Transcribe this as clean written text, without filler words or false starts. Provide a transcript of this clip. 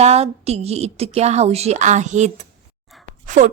तिघी इतक्या हौशी आहेत. फोटो.